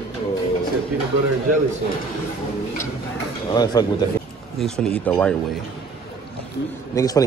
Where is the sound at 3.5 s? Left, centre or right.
Centre.